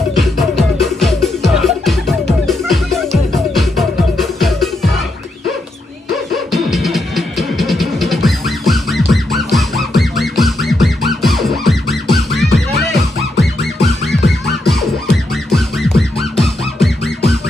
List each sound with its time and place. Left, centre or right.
0.2 s music: centre
6.3 s music: centre